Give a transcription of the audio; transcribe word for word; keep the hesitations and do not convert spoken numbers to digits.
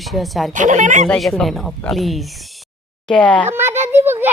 আছে আর কি বলে শুনে নাও প্লিজ। কে? মাথা দিব।